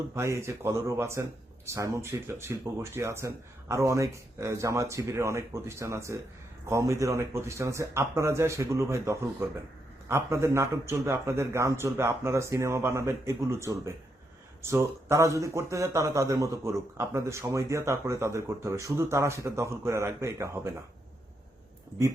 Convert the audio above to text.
ভাই, এই যে কলরব আছেন, সাইমন শিল্পগোষ্ঠী আছেন, আরো অনেক জামাত শিবিরের অনেক প্রতিষ্ঠান আছে, কওমিদের অনেক প্রতিষ্ঠান আছে, আপনারা যায় সেগুলো ভাই দখল করবেন। আপনাদের নাটক চলবে, আপনাদের গান চলবে, আপনারা সিনেমা বানাবেন, এগুলো চলবে। সো তারা যদি করতে যায় তারা তাদের মতো করুক, আপনাদের সময় দিয়ে তারপরে তাদের করতে হবে। শুধু তারা সেটা দখল করে রাখবে, এটা হবে না।